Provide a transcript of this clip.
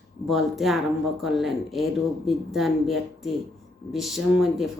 বলতে আরম্ভ করলেন, এরূপ বিদ্বান ব্যক্তি বিশ্বের মধ্যে।